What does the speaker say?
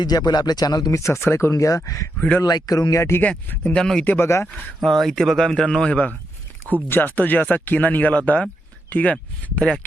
ज्या पहिले आपल्या चॅनल तुम्ही सबस्क्राईब करून घ्या, व्हिडिओ लाईक करून घ्या, ठीक आहे. तर मित्रांनो, इथे बघा मित्रांनो, हे बघा, खूप जास्त जे असा केना निघाला होता, ठीक आहे. तर या.